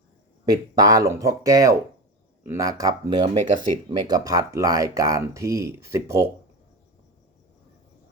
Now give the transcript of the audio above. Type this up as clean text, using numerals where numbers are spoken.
ปิดตาหลวงพ่อแก้ว นะครับ เนื้อเมกสิทธิ์เมกพัทรายการที่ 16